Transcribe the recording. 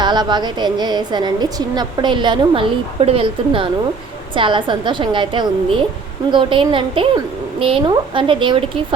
చాలా బాగా అయితే ఎంజాయ్ చేశానండి. చిన్నప్పుడు వెళ్ళాను, మళ్ళీ ఇప్పుడు వెళ్తున్నాను. చాలా సంతోషంగా అయితే ఉంది. ఇంకొకటి ఏంటంటే నేను అంటే దేవుడికి.